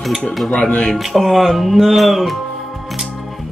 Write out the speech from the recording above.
The right name. Oh no.